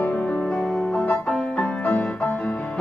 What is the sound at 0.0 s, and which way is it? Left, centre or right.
Music, left.